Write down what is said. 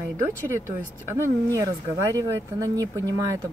Моей дочери, то есть она не разговаривает, она не понимает.